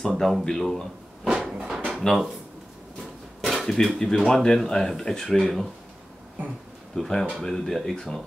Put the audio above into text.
Not down below. Now, if you want, then I have the X-ray, to find out whether they are aches or not.